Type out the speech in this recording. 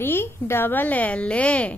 E double L A.